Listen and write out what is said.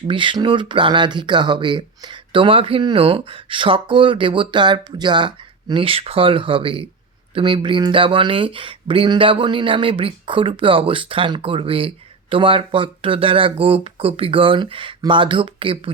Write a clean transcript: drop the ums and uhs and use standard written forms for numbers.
বিষ্ণুর প্রাণাধিকা হবে। তোমা ভিন্ন সকল দেবতার পূজা নিষ্ফল হবে। তুমি বৃন্দাবনে বৃন্দাবনী নামে বৃক্ষরূপে অবস্থান করবে। তোমার পত্র দ্বারা গোপ গোপীগণ মাধবকে।